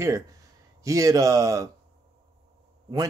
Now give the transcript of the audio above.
Here, he had went